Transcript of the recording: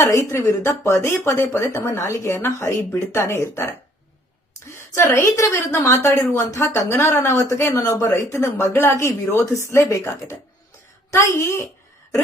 ರೈತರ ವಿರುದ್ಧ ಪದೇ ಪದೇ ಪದೇ ತಮ್ಮ ನಾಲಿಗೆಯನ್ನ ಹರಿ ಬಿಡ್ತಾನೆ ಇರ್ತಾರೆ. ಸೊ ರೈತರ ವಿರುದ್ಧ ಮಾತಾಡಿರುವಂತಹ ಕಂಗನಾ ರನಾವತ್ಗೆ ನಾನೊಬ್ಬ ರೈತನ ಮಗಳಾಗಿ ವಿರೋಧಿಸಲೇಬೇಕಾಗಿದೆ. ತಾಯಿ.